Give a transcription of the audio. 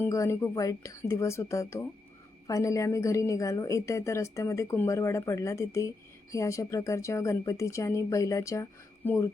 आणि खूप वाईट दिवस होता तो. फायनली आम्ही घरी निघालो. येता येता रस्त्यामध्ये कुंभारवाडा पडला. तिथे हे अशा प्रकारच्या गणपतीच्या आणि बैलाच्या मूर्ती.